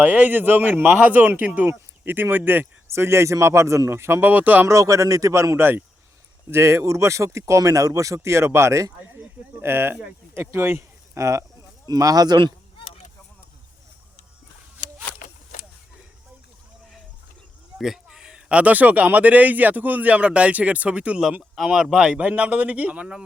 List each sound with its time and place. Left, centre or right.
0.0 s speech: right
2.8 s speech: right
4.3 s speech: right
4.6 s speech: right
9.6 s speech: right
10.8 s speech: right
11.9 s speech: right
17.7 s speech: centre
21.5 s speech: centre